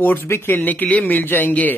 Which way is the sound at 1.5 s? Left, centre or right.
Left.